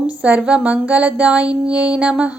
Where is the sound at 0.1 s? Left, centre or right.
Right.